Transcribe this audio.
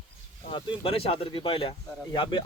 तुम्ही बऱ्याचशा अद्रकी पाहिल्या. ह्या.